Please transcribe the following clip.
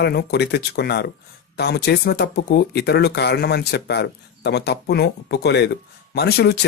కొని తెచ్చుకున్నారు. తాము చేసిన తప్పుకు ఇతరులు కారణమని చెప్పారు. తమ తప్పును ఒప్పుకోలేదు. మనుషులు.